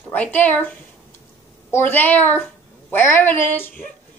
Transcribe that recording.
Right there. Or there. Wherever it is.